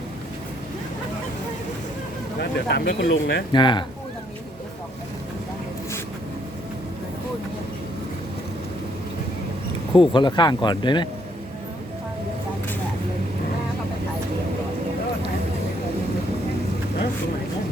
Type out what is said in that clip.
แล้วเดี๋ยวตามด้วยคุณลุงนะ อ่า คู่ตรงนี้ถึงจะส่องไปทางนี้ได้ คู่นี้ คู่คนละข้างก่อนได้ไหม ข้างเดียวกันแหละเลยแม่เขาไปถ่ายเดี่ยวก่อน ตรงไหน